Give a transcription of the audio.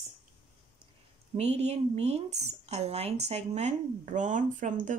Median means a line segment drawn from the